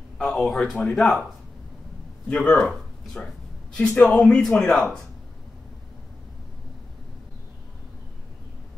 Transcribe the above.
I owe her $20. Your girl. That's right. She still owe me $20.